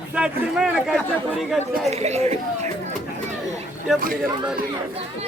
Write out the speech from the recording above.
சத்தியமா எனக்கு கடிச்ச குறி கடிச்சா எப்படி இருக்கிற பாரு.